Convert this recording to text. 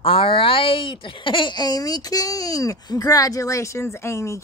All right, Amy King. Congratulations, Amy.